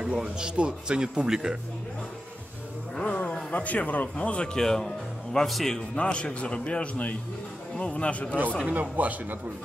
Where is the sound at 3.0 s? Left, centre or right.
Left.